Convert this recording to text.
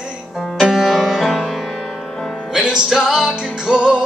When it's dark and cold.